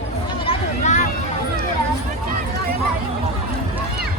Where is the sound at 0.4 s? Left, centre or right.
Left.